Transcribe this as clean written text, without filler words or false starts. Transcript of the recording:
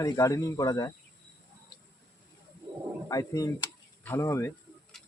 Gardening করা যায়, I think ভালো হবে।